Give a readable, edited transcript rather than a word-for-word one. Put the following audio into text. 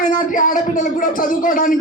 Minority ఆడబిడ్డలకు కూడా చదువుకోవడానికి.